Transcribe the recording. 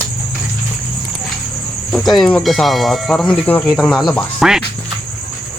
Kung kayo mag-asawa at parang hindi ko nakitang nalabas.